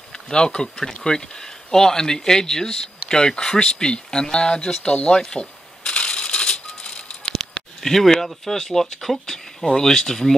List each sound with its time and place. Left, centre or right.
0.1 s a sound: centre
0.6 s speech: centre; by 7.3 s left
7.3 s speech: centre